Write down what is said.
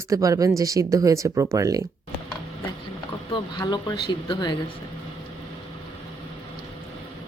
বুঝতে পারবেন যে সিদ্ধ হয়েছে প্রপারলি। দেখেন কত ভালো করে সিদ্ধ হয়ে গেছে।